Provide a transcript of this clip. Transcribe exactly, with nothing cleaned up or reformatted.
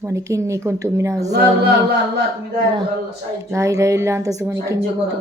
সুবহানাকা ইন্নী কুনতু মিনাজ আল্লাহ আল্লাহ জালিমিন। আল্লাহ আল্লাহ, তুমি দয়া করো আল্লাহ, সাহায্য লা ইলাহা ইল্লা আনতা সুবহানাকা ইন্নী কুনতু।